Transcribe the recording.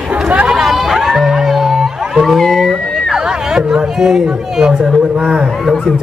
วันนี้ เป็นวันที่เราจะรู้กันว่าน้องทิว